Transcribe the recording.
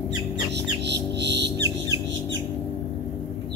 (no speech)